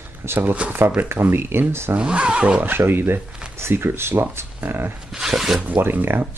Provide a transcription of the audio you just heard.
Let's have a look at the fabric on the inside before I show you the secret slot. Check the wadding out.